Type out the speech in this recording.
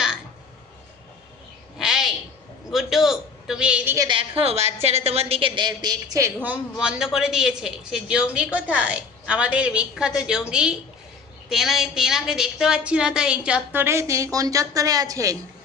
এই গুড্ডু, তুমি এইদিকে দেখো, বাচ্চারা তোমার দিকে দেখছে, ঘুম বন্ধ করে দিয়েছে। সে জঙ্গি কোথায়? আমাদের বিখ্যাত জঙ্গি, তেনাকে দেখতে পাচ্ছি না তো এই চত্বরে। তিনি কোন চত্বরে আছেন?